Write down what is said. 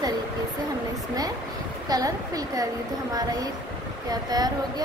तरीके से हमने इसमें कलर फिल कर दिया, तो हमारा ये क्या तैयार हो गया।